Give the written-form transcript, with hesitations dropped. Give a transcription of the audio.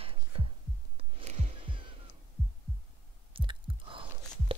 Hold.